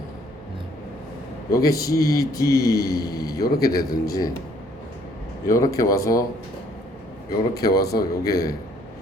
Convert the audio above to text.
요게 CD 요렇게 되든지 요렇게 와서 요렇게 와서 요게.